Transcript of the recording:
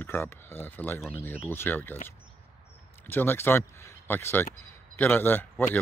Crab for later on in the year, but we'll see how it goes. Until next time, like I say, get out there, wet your